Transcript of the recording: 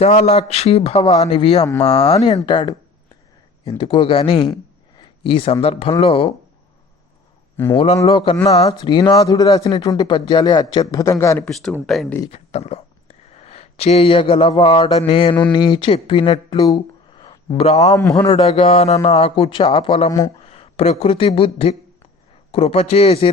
విశాలాక్షి భవానివి అమ్మా అని అంటాడు. ఎందుకో గాని ఈ సందర్భంలో మూలంలో కన్నా శ్రీనాథుడు రాసినటువంటి పద్యాలే అత్యద్భుతంగా అనిపిస్తూ ఉంటాయండి ఈ ఘట్టంలో. చేయగలవాడ నేను నీ చెప్పినట్లు బ్రాహ్మణుడగాన నాకు చాపలము ప్రకృతి బుద్ధి కృపచేసి.